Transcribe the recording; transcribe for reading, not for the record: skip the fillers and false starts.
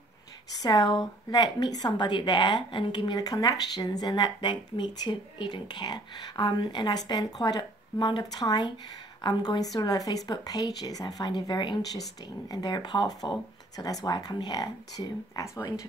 So let meet somebody there and give me the connections, and that led me to Agincare. And I spent quite a amount of time going through the Facebook pages. I find it very interesting and very powerful. So that's why I come here to ask for interview.